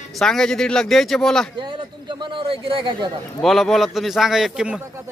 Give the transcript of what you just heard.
सांगायचे 1.5 लाख, द्यायचे बोला. द्यायला तुमच्या मनावर आहे गिरायकाच्या आता. बोला बोला, तुम्ही सांगा एक किंमत.